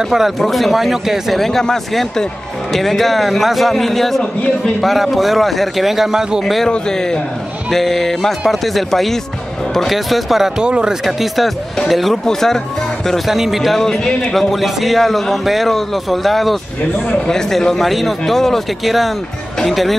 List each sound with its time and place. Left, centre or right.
0.4 s a man's voice: centre
1.4 s a man's voice: centre
6.4 s a man's voice: centre
10.6 s speech: centre
11.1 s a man's voice: centre
13.3 s a man's voice: centre